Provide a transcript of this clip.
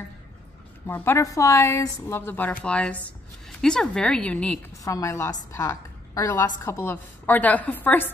More butterflies. Love the butterflies. These are very unique from my last pack, or the last couple of, or the first